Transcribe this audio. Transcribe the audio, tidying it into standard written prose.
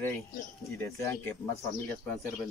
Y desean que más familias puedan ser bendecidas.